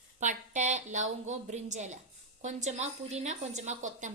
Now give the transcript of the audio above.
பட்டை, லவங்கம், பிரிஞ்சலை, கொஞ்சமாக புதினா, கொஞ்சமாக கொத்தமல்லி.